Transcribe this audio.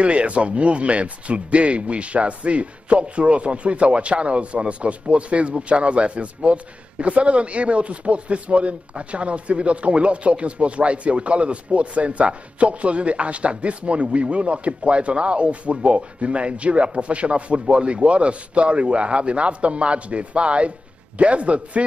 Of movement today, we shall see. Talk to us on Twitter, our channels _sports, Facebook channels, IFN Sports. You can send us an email to sportsthismorning@channelstv.com. We love talking sports right here. We call it the Sports Center. Talk to us in the hashtag this morning. We will not keep quiet on our own football, the Nigeria Professional Football League. What a story we are having after match day 5. Guess the team.